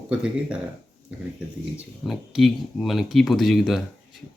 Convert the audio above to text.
পক্ষ থেকেই তারা এখানে খেলতে গিয়েছিল। মানে কি প্রতিযোগিতা ছিল?